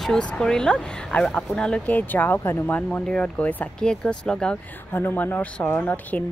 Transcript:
Choose কৰি লওক আৰু আপোনালোকে যাওক, হনুমান মন্দিৰত গৈ চাকি এগছ লগাওক, হনুমানৰ চৰণত।